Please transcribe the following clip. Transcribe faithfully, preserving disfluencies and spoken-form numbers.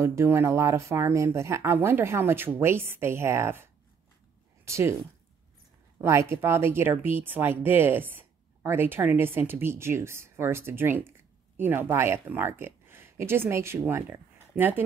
Doing a lot of farming, but I wonder how much waste they have too. Like if all they get are beets like this, are they turning this into beet juice for us to drink, you know, buy at the market? It just makes you wonder. Nothing.